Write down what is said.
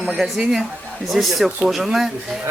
Магазине. Здесь все кожаное.